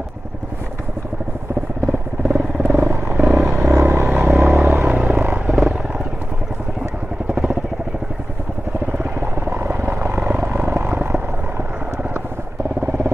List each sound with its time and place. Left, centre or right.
1.9 s vehicle: centre
3.7 s vehicle: right
4.2 s vehicle: right
4.7 s a sound: right
5.6 s wild animals: centre
7.2 s vehicle: centre
8.9 s helicopter: right
10.9 s vehicle: right